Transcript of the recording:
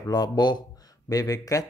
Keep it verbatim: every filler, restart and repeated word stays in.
Loa Bose bê vê.